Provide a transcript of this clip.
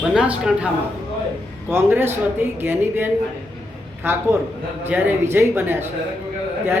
બનાસકાંઠામાં કોંગ્રેસ વતી ગેનીબેન ઠાકોર જ્યારે વિજયી બન્યા છે ત્યારે.